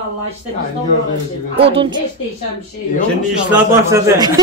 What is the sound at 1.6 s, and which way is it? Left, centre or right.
Speech, centre.